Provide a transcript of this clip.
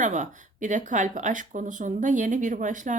Ama bir de kalp aşk konusunda yeni bir başlangıç.